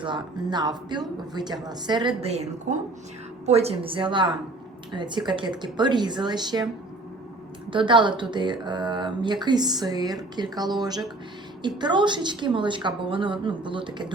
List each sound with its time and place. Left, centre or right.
0.0 s a woman's voice: centre
7.7 s speech: centre